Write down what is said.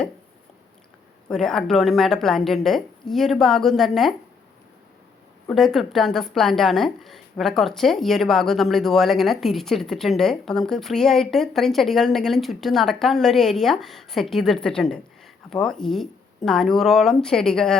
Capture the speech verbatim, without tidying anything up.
ഒരു അഗ്ലോണിമയുടെ പ്ലാന്റ് ഉണ്ട്. ഈ ഒരു ഭാഗം തന്നെ ഇവിടെ ക്രിപ്റ്റാന്തസ് പ്ലാന്റ് ആണ്. ഇവിടെ കുറച്ച് ഈ ഒരു ഭാഗം നമ്മൾ ഇതുപോലെ ഇങ്ങനെ തിരിച്ചെടുത്തിട്ടുണ്ട്. അപ്പോൾ നമുക്ക് ഫ്രീ ആയിട്ട് ഇത്രയും ചെടികളുണ്ടെങ്കിലും ചുറ്റും നടക്കാനുള്ളൊരു ഏരിയ സെറ്റ് ചെയ്തെടുത്തിട്ടുണ്ട്. അപ്പോൾ ഈ നാനൂറോളം ചെടികൾ.